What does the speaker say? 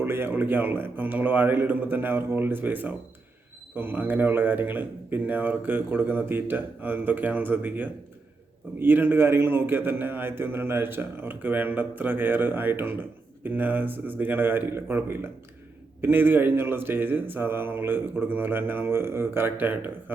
ഒളിക്കാനുള്ളത്. അപ്പം നമ്മൾ വാഴയിലിടുമ്പോൾ തന്നെ അവർക്ക് ഓൾറെഡി സ്പേസ് ആവും. അപ്പം അങ്ങനെയുള്ള കാര്യങ്ങൾ, പിന്നെ അവർക്ക് കൊടുക്കുന്ന തീറ്റ അതെന്തൊക്കെയാണെന്ന് ശ്രദ്ധിക്കുക. അപ്പം ഈ രണ്ട് കാര്യങ്ങൾ നോക്കിയാൽ തന്നെ ആദ്യത്തെ 1-2 ആഴ്ച അവർക്ക് വേണ്ടത്ര കെയർ ആയിട്ടുണ്ട്. പിന്നെ ശ്രദ്ധിക്കേണ്ട കാര്യമില്ല, കുഴപ്പമില്ല. പിന്നെ ഇത് കഴിഞ്ഞുള്ള സ്റ്റേജ് സാധാരണ നമ്മൾ കൊടുക്കുന്ന പോലെ തന്നെ നമ്മൾ കറക്റ്റായിട്ട്.